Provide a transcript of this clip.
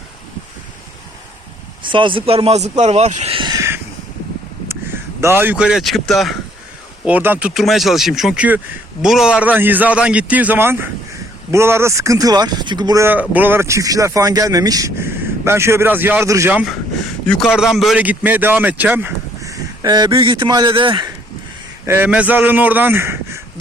Sazlıklar mazlıklar var. Daha yukarıya çıkıp da oradan tutturmaya çalışayım. Çünkü buralardan hizadan gittiğim zaman buralarda sıkıntı var. Çünkü buralara çiftçiler falan gelmemiş. Ben şöyle biraz yardıracağım. Yukarıdan böyle gitmeye devam edeceğim. Büyük ihtimalle de mezarlığın oradan.